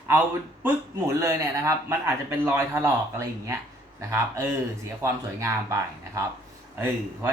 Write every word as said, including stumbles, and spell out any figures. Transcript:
เอาปึ๊กหมุนเลยเนี่ยนะครับ มันอาจจะเป็นรอยถลอกอะไรอย่างเงี้ยนะครับ เออ เสียความสวยงามไปนะครับ เออเพราะ